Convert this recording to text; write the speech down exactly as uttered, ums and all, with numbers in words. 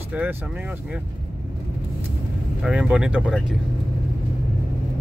Ustedes, amigos, miren. Está bien bonito por aquí.